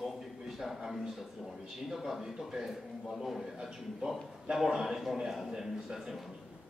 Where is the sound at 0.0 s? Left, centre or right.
Centre.